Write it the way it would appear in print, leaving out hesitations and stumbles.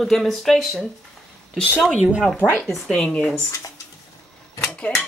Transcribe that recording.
Demonstration to show you how bright this thing is. Okay.